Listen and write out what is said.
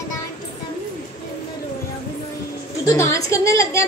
तू तो डांस करने लग गया।